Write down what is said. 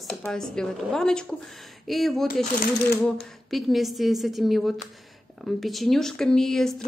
Насыпаю себе в эту баночку. И вот я сейчас буду его пить вместе с этими вот печенюшками, с